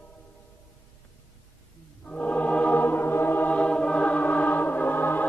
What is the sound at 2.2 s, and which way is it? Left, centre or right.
Music, left.